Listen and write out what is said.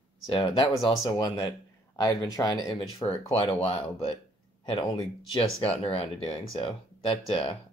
So that was also one that I had been trying to image for quite a while, but had only just gotten around to doing so. That